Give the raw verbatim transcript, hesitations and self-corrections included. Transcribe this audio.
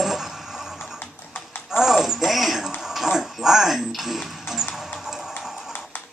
Oh, damn. I went flying and shit.